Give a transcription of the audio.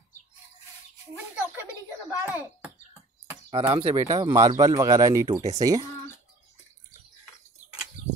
आराम से बेटा, मार्बल वगैरह नहीं टूटे, सही है।